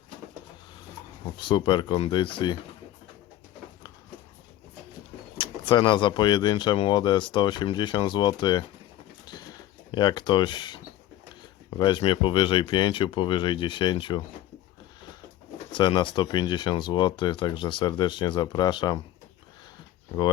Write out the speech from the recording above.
W super kondycji. Cena za pojedyncze młode 180 zł. Jak ktoś weźmie powyżej 5, powyżej 10, cena 150 zł, także serdecznie zapraszam.